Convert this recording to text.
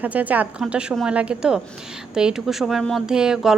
যায় যে আধ ঘন্টা সময় লাগে, তো এইটুকু সময়ের মধ্যে।